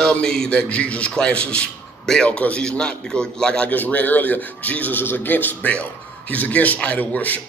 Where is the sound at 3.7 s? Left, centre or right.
Left.